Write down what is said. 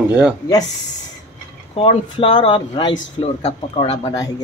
गया। Yes, cornflour और rice flour का पकौड़ा बना है।